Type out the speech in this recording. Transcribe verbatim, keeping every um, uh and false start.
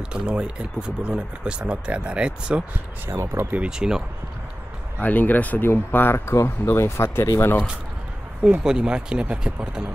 Noi e il Puffo Bullone per questa notte ad Arezzo. Siamo proprio vicino all'ingresso di un parco dove infatti arrivano un po' di macchine perché portano.